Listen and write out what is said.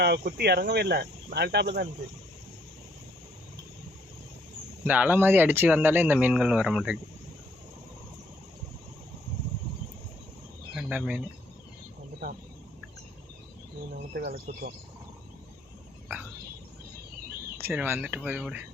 குத்தி இறங்கவே இல்லை, மேல் டாப்ல தான் இருந்துச்சு. இந்த அலை மாதிரி அடித்து வந்தாலே இந்த மீன்கள் வர மாட்டேங்குது. ரெண்டா மீன் வந்துட்டான். மீன் வந்து கலக்குட்டோம். சரி வந்துட்டு போய் விடு.